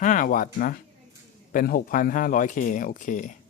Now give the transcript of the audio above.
5 วัตต์นะ เป็น 6,500K โอเค